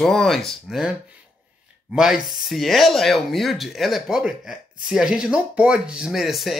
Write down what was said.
Né? Mas se ela é humilde, ela é pobre, se a gente não pode desmerecer.